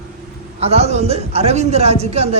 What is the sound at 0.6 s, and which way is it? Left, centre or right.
A woman's voice, right.